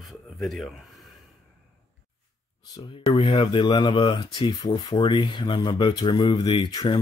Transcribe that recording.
Video. So here we have the Lenovo T440, and I'm about to remove the trim.